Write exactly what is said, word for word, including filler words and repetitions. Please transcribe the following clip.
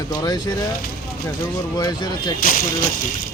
ধরাই সেরে শেষের বয়সের চেক টেক করে রাখছি।